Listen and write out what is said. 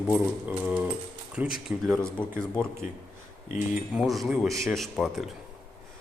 Набору ключиків для розборки зборки і, можливо, ще шпатель.